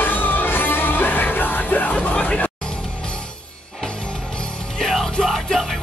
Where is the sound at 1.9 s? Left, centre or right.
Left.